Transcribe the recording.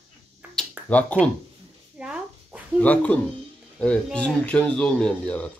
Rakun. Rakun. Rakun. Evet, bizim ülkemizde olmayan bir yaratık.